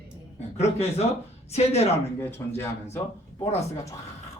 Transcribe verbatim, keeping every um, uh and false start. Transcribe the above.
네, 그렇게 해서 세대라는 게 존재하면서 보너스가 쫙.